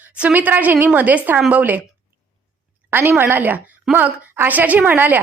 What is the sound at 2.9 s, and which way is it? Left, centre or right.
A woman's voice, right.